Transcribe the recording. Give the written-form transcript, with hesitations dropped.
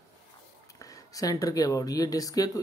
Centre के about ये disc है, तो।